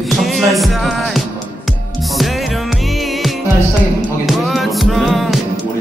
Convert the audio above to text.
첫 슬라이드부터 다시 한번. Say to me, 채널 시작의 문턱에 서 계신 여러분들은 이제 올해.